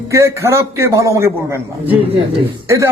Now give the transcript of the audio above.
কে খারাপ কে ভালো আমাকে বলবেন না, এটা।